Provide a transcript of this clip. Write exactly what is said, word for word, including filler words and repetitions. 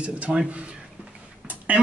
At the time. And